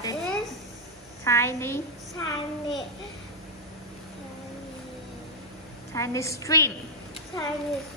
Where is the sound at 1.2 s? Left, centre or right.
Centre.